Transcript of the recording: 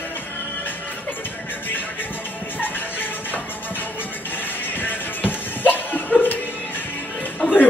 I'm like,